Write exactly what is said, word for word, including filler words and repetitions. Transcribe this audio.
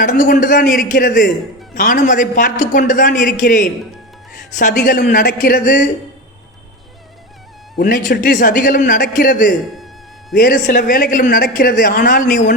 நடந்து கொண்டுதான் இருக்கிறது. நானும் அதை பார்த்து கொண்டுதான் இருக்கிறேன். சதிகளும் நடக்கிறது, உன்னை சுற்றி சதிகளும் நடக்கிறது, வேறு சில வேலைகளும் நடக்கிறது. ஆனால் நீ.